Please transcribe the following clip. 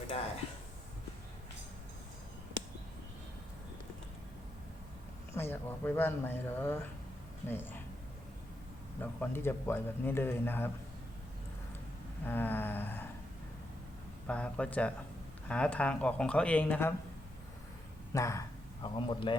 ไม่ได้ ไม่อยากออกไปบ้านใหม่เหรอ นี่ เราควรที่จะปล่อยแบบนี้เลยนะครับ ปลาก็จะหาทางออกของเขาเองนะครับ น่าออกมาหมดแล้ว